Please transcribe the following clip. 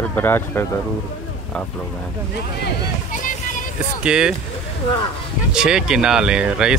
Barrage पर ज़रूर आप लोग आएँ। इसके 6 किनाल हैं। रईस।